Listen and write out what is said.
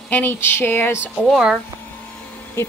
Any chairs, or if